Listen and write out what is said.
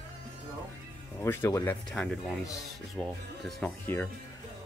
I wish there were left-handed ones as well, just not here.